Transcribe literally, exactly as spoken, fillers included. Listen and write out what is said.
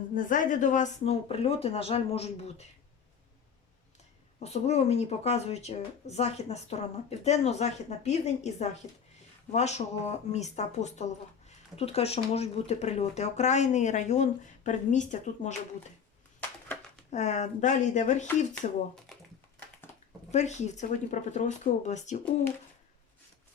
Не зайде до вас, ну, прильоти, на жаль, можуть бути. Особливо мені показують е, західна сторона, південно-західна, південь і захід вашого міста Апостолова. Тут кажуть, що можуть бути прильоти. Окраїни, район, передмістя тут може бути. Е, Далі йде Верхівцево. Верхівцево Дніпропетровської області. У